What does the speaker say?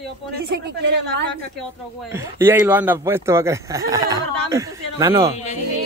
Dice que quiere más caca que otro huevo. Y ahí lo anda puesto, va a creer. De verdad me pusieron Nano.